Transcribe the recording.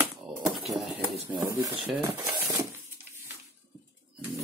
और क्या है इसमें, और भी कुछ है।